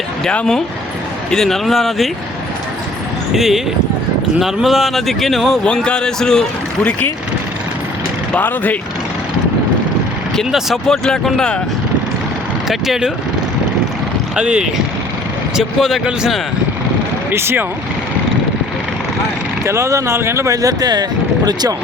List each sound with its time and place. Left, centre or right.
0.3 s a man's voice: centre
3.3 s speech: centre
5.6 s a man's voice: centre
8.4 s speech: left
10.3 s a man's voice: centre
12.6 s speech: centre
14.3 s speech: centre
17.3 s speech: right
19.6 s speech: right